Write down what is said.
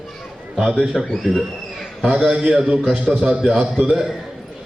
ಆದೇಶ ಕೊಟ್ಟಿದೆ. ಹಾಗಾಗಿ ಅದು ಕಷ್ಟ ಸಾಧ್ಯ ಆಗ್ತದೆ.